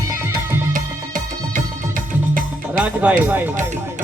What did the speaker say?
Rajbhai.